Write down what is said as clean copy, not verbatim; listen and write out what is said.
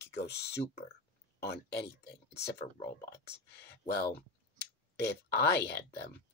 could go super on anything except for robots. Well, if I had them,